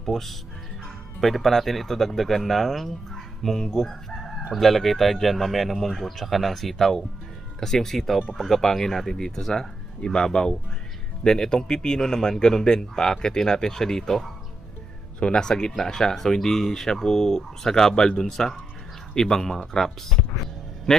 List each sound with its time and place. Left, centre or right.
0.0 s speech: centre
3.4 s chicken: centre
4.5 s speech: centre
15.2 s speech: left